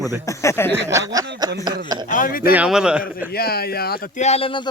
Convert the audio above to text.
मध्ये. नाही, आम्हाला या या, आता ते आल्यानंतर.